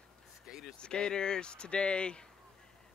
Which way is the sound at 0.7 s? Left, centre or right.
Centre.